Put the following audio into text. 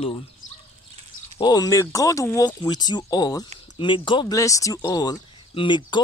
Oh, may God work with you all. May God bless you all. May God.